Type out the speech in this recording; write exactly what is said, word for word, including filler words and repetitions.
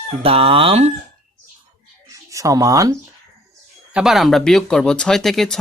দাম সমান, এবার আমরা বিয়োগ করব ছয় থেকে।